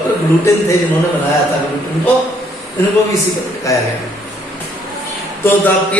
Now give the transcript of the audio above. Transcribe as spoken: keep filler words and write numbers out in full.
Gluten थे जिन्होंने बनाया था ग्लूटेन को, इनको भी इसी पर लटकाया गया। तो द.